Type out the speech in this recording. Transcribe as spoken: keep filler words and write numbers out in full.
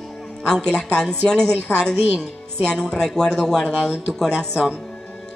Aunque las canciones del jardín sean un recuerdo guardado en tu corazón.